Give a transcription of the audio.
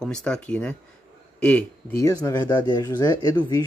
Como está aqui, né? E Dias, na verdade é José Eduvigis.